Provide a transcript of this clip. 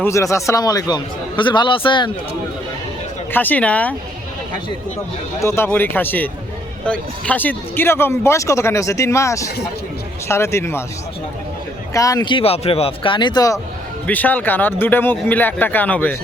হুজুর আছে, আসসালামু আলাইকুম। হুজুর ভালো আছেন? খাসি না? তোতাপুরি খাসি। খাসি কিরকম বয়স কতখানি হচ্ছে? 3 মাস? 3.5 মাস। কান কি বাপরে বাপ, কানই তো বিশাল কান, আর দুটো মুখ মিলে একটা কান হবে।